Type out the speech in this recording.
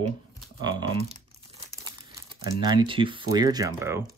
A 92 Fleer Jumbo.